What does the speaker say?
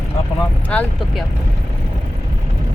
Up and up. Alto Quiapo.